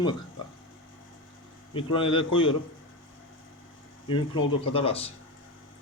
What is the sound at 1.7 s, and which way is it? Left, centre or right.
Speech, centre.